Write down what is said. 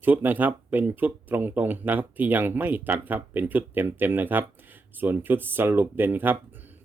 ชุดนะครับเป็นชุดตรงๆนะครับที่ยังไม่ตัดครับเป็นชุดเต็มๆนะครับ ส่วนชุดสรุปเด่นครับ